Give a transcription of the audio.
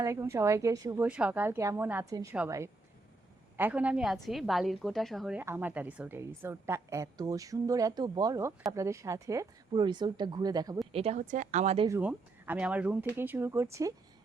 আলাইকুম সবাইকে, শুভ সকাল। কেমন আছেন সবাই? এখন আমি আছি বালির কোটা শহরে আমার্তা রিসোর্টে। রিসোর্টটা এত সুন্দর, এত বড়, আপনাদের সাথে পুরো রিসোর্টটা ঘুরে দেখাবো। এটা হচ্ছে আমাদের রুম। আমি আমার রুম থেকেই শুরু করছি।